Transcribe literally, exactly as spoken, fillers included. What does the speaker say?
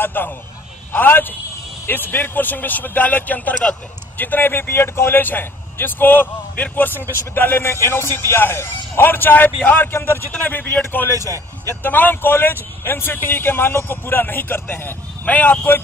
चाहता हूं। आज इस वीर कुंवर सिंह विश्वविद्यालय के अंतर्गत जितने भी बीएड कॉलेज हैं जिसको वीर कुंवर सिंह विश्वविद्यालय ने एनओसी दिया है, और चाहे बिहार के अंदर जितने भी बीएड कॉलेज हैं, ये तमाम college NCTE के मानक को पूरा नहीं करते हैं। मैं आपको एक